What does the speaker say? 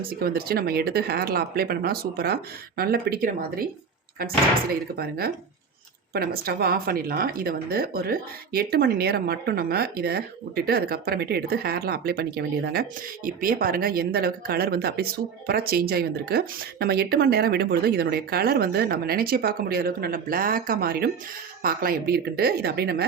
வந்துருச்சு. நம்ம எடுத்து ஹேரில் அப்ளை பண்ணோம்னா சூப்பராக நல்லா பிடிக்கிற மாதிரி கன்சிஸ்டன்சியில் இருக்குது பாருங்கள். இப்போ நம்ம ஸ்டவ் ஆஃப் பண்ணிடலாம். இதை வந்து ஒரு 8 மணி நேரம் மட்டும் நம்ம இதை விட்டுட்டு அதுக்கப்புறமேட்டு எடுத்து ஹேரில் அப்ளை பண்ணிக்க வேண்டியதாங்க. இப்போயே பாருங்கள் எந்த அளவுக்கு கலர் வந்து அப்படியே சூப்பராக சேஞ்ச் ஆகி வந்திருக்கு. நம்ம 8 மணி நேரம் விடும்பொழுது இதனுடைய கலர் வந்து நம்ம நினச்சே பார்க்க முடியாத அளவுக்கு நல்லா பிளாக்காக மாறிடும். பார்க்கலாம் எப்படி இருக்குன்ட்டு. இதை அப்படியே நம்ம